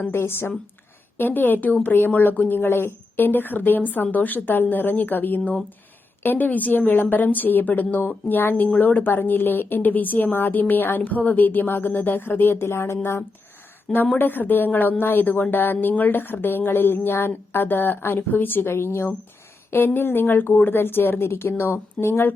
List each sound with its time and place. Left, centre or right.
0.1 s speech: left
14.2 s speech: left